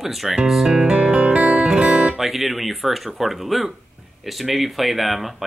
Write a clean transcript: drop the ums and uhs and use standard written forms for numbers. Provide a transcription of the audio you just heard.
Open strings, like you did when you first recorded the loop, is to maybe play them